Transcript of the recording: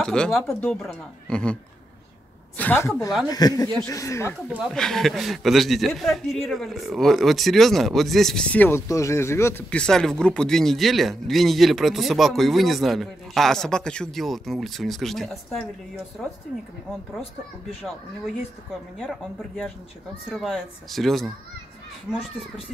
Да? Была подобрана. Угу. Собака была на передержке, собака была подобрана. Подождите. Мы прооперировали собаку. Вот серьезно? Вот здесь все, вот кто же живет, писали в группу 2 недели, 2 недели про эту собаку, и вы не знали. Были, А собака что делала на улице, вы не скажите? Мы оставили ее с родственниками, он просто убежал. У него есть такая манера, он бродяжничает, он срывается. Серьезно? Можете спросить.